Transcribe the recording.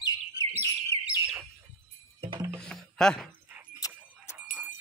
Ha.